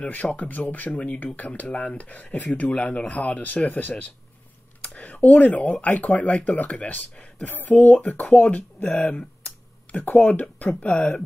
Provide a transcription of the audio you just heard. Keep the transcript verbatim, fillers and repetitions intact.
Of shock absorption when you do come to land, if you do land on harder surfaces. All in all, I quite like the look of this. The four, the quad, um, the quad uh,